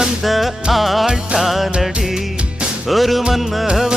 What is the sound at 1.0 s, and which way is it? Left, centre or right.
Music, right.